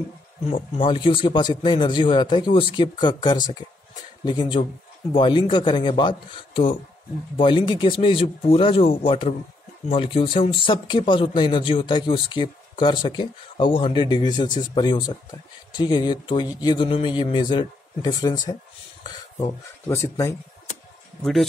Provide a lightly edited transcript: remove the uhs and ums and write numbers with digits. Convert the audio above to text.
Molecules के पास इतना energy हो जाता है कि वो एस्केप कर सके। लेकिन जो बॉइलिंग का करेंगे बात, तो बॉइलिंग के केस में जो पूरा जो वाटर मॉलिक्यूल्स हैं उन सब के पास उतना एनर्जी होता है कि वो एस्केप कर सके और वो 100 डिग्री सेल्सियस पर ही हो सकता है, ठीक है। ये दोनों में ये मेजर डिफरेंस है। तो बस इतना ही। वीडियो।